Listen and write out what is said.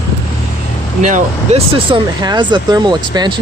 Now, this system has a thermal expansion